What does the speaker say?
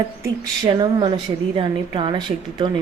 ప్రతి క్షణం మన శరీరాన్ని ప్రాణశక్తితో.